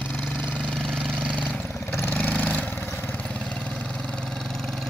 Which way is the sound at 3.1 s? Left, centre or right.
Centre.